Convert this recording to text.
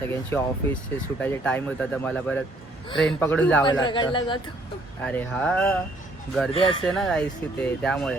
सगळ्यांची ऑफिसचे सुटायचे टाईम होता, तर मला परत ट्रेन पकडून जावं लागतं. रगडला जातो. अरे हा, गर्दी असते ना गाईस तिथे, त्यामुळे.